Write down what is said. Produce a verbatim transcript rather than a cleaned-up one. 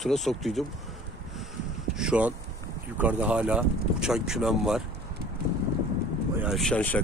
Tura soktuydum. Şu an yukarıda hala uçan kümem var. Bayağı şen şak.